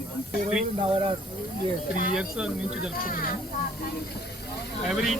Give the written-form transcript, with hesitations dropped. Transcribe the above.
ఈరోజు నవరాత్రులు. 3 ఇయర్స్ నుంచి జరుపుకుంటున్నాము. ఎవ్రీ.